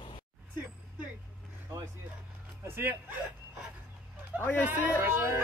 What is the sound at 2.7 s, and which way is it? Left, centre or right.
Speech, right.